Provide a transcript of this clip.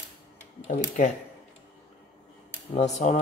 Đang bị kẹt. Nó sau.